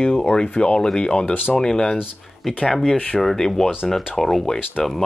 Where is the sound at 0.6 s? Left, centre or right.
Left.